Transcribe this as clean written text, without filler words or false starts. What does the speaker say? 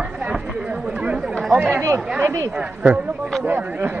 Oh, baby, baby. Look over here.